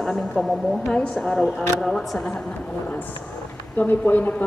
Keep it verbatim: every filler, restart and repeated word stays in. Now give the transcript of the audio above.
Aming pamumuhay sa araw-araw at sa lahat ng oras. Kami po ay nagpa